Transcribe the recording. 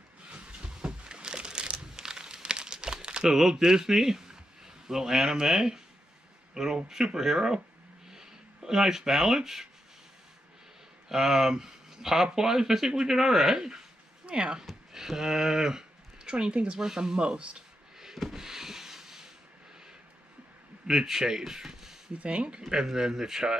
So a little Disney, a little anime, a little superhero. Nice balance. Pop-wise, I think we did all right. Yeah. Which one do you think is worth the most? The Chase. You think? And then the Child.